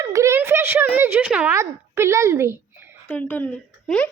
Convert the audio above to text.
Green fish ఉంది చూసినావా పిల్లలది? తింటుంది.